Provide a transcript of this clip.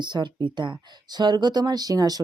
ঈশ্বর পিতা, স্বর্গ তোমার সিংহাসন।